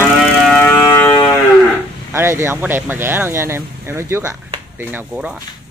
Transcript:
Ở đây thì không có đẹp mà rẻ đâu nha anh em. Em nói trước ạ, tiền nào của đó.